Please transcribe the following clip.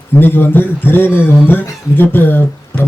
இன்றைக்கி வந்து திரையில வந்து மிக.